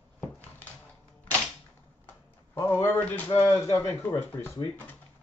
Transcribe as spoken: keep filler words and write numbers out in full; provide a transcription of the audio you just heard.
Well, whoever did, uh, has got Vancouver, that's pretty sweet.